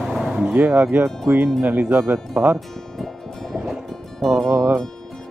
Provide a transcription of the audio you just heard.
ये आ गया queen Elizabeth park और।